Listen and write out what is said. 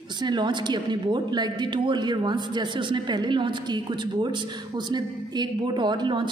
उसने लॉन्च की अपनी boat, like the two earlier ones, जैसे उसने पहले लॉन्च की कुछ बोट्स, उसने एक बोट और लॉन्च।